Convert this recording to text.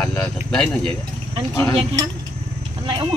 Là thực tế nó vậy đó. Anh Trương Văn Khánh, anh lấy ủng.